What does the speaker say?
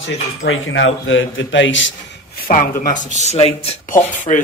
Was breaking out the base, found a massive slate, popped through.